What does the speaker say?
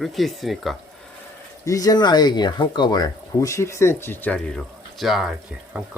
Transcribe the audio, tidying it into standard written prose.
이렇게 있으니까 이제는 아예 그냥 한꺼번에 90cm 짜리로 쫙 이렇게 한꺼번에.